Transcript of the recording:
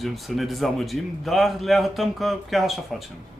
Să ne dezamăgim, dar le arătăm că chiar așa facem.